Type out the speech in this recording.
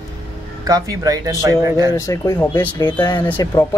काफ़ी bright and vibrant है। अगर इसे कोई हॉबीस्ट लेता है एंड इसे प्रॉपर।